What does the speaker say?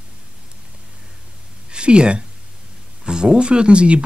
4. Wo würden Sie die